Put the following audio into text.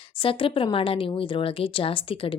ಸಕ್ಕರೆ ಪ್ರಮಾಣ ನೀವು ಇದರೊಳಗೆ ಜಾಸ್ತಿ ಕಡಿಮೆ.